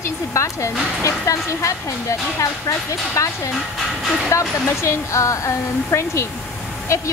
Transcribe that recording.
Emergency button. If something happened, you have to press this button to stop the machine printing. If you